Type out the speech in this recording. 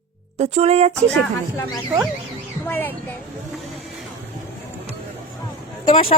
তো চলে যাচ্ছি সেখানে। আসলাম এখন। তোমার।